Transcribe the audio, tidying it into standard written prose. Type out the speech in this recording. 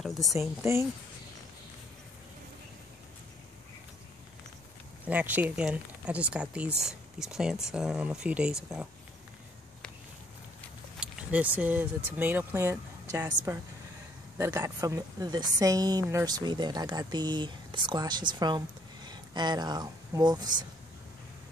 Of the same thing. And actually, again, I just got these plants a few days ago. This is a tomato plant, Jasper, that I got from the same nursery that I got the squashes from at Wolf's.